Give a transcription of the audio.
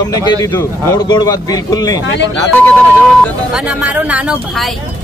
તમને કહી દીધું, ગોળ ગોળ વાત બિલકુલ નહીં. અને અમારો નાનો ભાઈ.